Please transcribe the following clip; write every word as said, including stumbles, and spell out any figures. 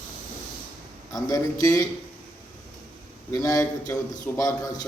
అందరికీ వినాయక చవితి శుభాకాంక్షలు.